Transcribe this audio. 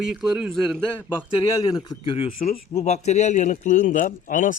Bıyıkları üzerinde bakteriyel yanıklık görüyorsunuz. Bu bakteriyel yanıklığın da ana